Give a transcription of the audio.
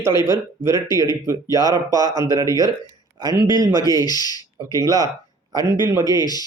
தலைவர் விரட்டி அடிப்பு. யாரப்பா அந்த நடிகர்? அன்பில் மகேஷ். ஓகேங்களா? அன்பில் மகேஷ்.